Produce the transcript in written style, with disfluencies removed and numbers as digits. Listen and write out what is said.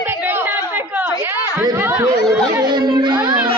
ಬೆಂಡಾಗ್ಬೇಕು.